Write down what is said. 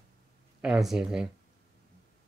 I don't see anything.